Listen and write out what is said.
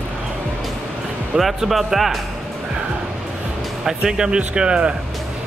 Well, that's about that. I think I'm just gonna